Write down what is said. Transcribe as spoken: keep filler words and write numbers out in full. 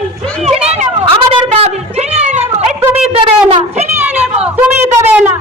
আমাদের দাবি, এই তুমি দেবে না, তুমি দেবে না।